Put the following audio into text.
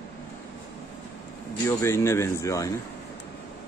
Dio beynine benziyor aynı.